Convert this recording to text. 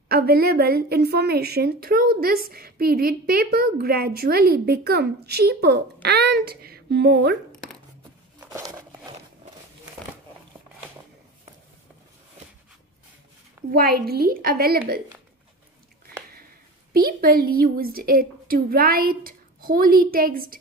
Available information. Through this period, paper gradually become cheaper and more widely available. People used it to write holy text.